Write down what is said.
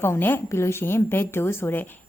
ပုံနဲ့ပြီးလို့ရှိရင် bed ဆိုတဲ့